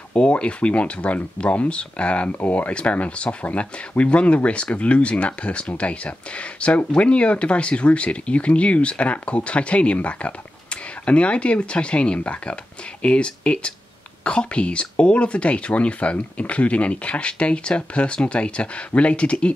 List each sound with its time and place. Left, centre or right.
0.1 s speech: left